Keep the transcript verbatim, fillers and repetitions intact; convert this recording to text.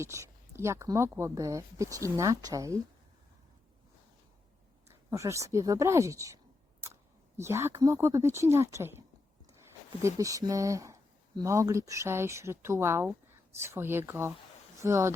Jak mogłoby być inaczej? Możesz sobie wyobrazić, jak mogłoby być inaczej, gdybyśmy mogli przejść rytuał swojego wyodrębnienia.